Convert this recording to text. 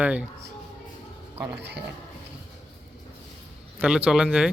তাই? কলা খাই। তাহলে চলেন যাই।